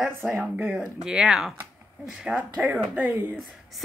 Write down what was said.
That sounds good. Yeah. It's got two of these.